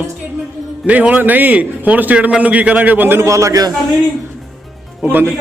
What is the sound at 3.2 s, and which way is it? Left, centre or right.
Speech, right.